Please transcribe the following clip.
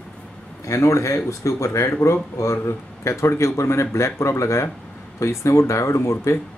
Anode है उसके ऊपर रेड प्रोब और कैथोड के ऊपर मैंने ब्लैक प्रोब लगाया, तो इसने वो डायोड मोड पे।